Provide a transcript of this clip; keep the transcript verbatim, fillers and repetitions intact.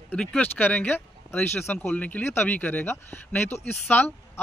Request करेंगे registration खोलने के लिए तभी करेगा, नहीं तो इस साल।